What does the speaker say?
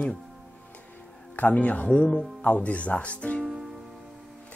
Caminha rumo ao desastre.